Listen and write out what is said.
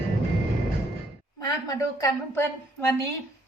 มาดูกันเพื่อนๆวันนี้